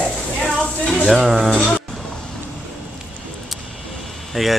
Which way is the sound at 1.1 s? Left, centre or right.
Centre.